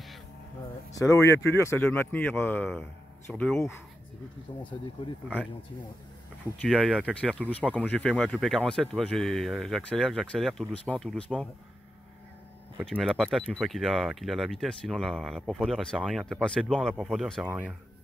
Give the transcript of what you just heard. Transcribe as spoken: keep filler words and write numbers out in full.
Ouais. C'est là où il est le plus dur, c'est de le maintenir euh, sur deux roues. C'est dès qu'il commence à décoller, faut que Ouais. gentiment. Ouais. Faut que tu y ailles, tu accélères tout doucement, comme j'ai fait moi avec le P quarante-sept, tu vois, j'accélère, j'accélère tout doucement, tout doucement. Ouais. Après tu mets la patate une fois qu'il a, qu'il a la vitesse, sinon la, la profondeur elle sert à rien. T'es pas assez devant, la profondeur sert à rien.